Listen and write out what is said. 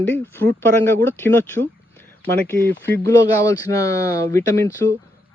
Fruit పరంగా కూడా తినొచ్చు. మనకి ఫిగ్లో కావాల్సిన విటమిన్స్.